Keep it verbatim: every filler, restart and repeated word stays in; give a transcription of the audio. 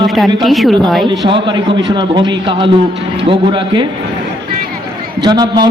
অনুষ্ঠানটি শুরু হয়। সহকারী কমিশনার ভূমি কাহালু বগুড়াকে জনাব।